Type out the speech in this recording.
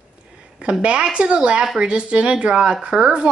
Come back to the left. We're just going to draw a curved